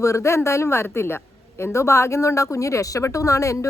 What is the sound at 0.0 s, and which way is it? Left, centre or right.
A woman's voice, left.